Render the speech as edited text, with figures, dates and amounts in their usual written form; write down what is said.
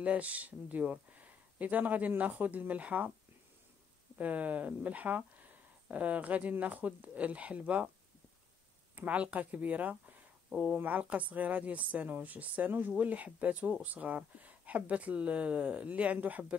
علاش مديور. إذا غادي ناخذ الملحة، غادي ناخذ الحلبة معلقه كبيرة ومعلقة صغيرة ديال السانوج. السانوج هو اللي حباته صغار، حبه اللي عنده حبه.